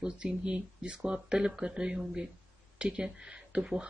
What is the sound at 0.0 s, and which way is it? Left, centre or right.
Speech, right.